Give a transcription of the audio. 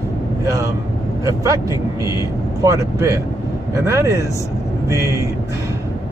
Affecting me quite a bit, and that is the